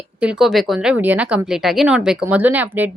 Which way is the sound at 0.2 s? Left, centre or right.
Centre.